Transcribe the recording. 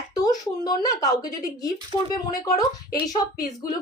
এত সুন্দর না, কাউকে যদি গিফট করবে মনে করো, এইসব পিসগুলো।